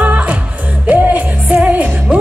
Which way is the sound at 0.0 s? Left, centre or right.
Right.